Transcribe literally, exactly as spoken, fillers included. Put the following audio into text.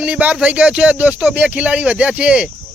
ની બહાર થઈ ગયો છે દોસ્તો. બે ખેલાડી વધ્યા છે.